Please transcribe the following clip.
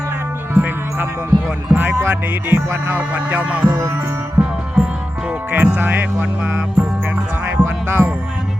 เป็นคำมงคล ฮ้ายกวาดหนี ดีกวาดเฮา ขวัญเจ้ามาโฮม ผูกแขนซ้ายให้ขวัญมา ผูกแขนขวาให้ขวัญเต้า